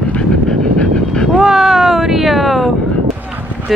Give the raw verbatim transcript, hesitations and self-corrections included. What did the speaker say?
Wow, Rio.